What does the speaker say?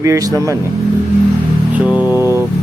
Years naman eh. So,